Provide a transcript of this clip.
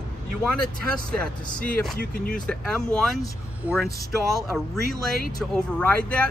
You want to test that to see if you can use the M1s or install a relay to override that.